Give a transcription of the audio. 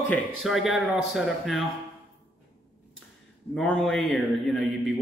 Okay, so I got it all set up now. Normally, or you know, you'd be